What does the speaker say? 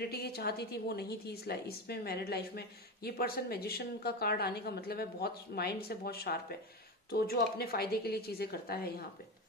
ये चाहती थी वो नहीं थी इसमें मैरिड लाइफ में। ये पर्सन मैजिशियन का कार्ड आने का मतलब है बहुत माइंड से बहुत शार्प है, तो जो अपने फायदे के लिए चीजें करता है यहाँ पे।